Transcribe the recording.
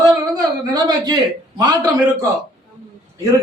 முதல்ல இருந்து நிலைமைக்கு மாற்றம் இருக்கும்.